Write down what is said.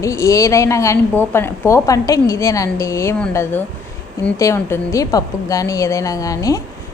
ఏదైనా కానీ పోపు అంటే ఇదేనండి, ఏముండదు, ఇంతే ఉంటుంది పప్పుకు కానీ ఏదైనా కానీ.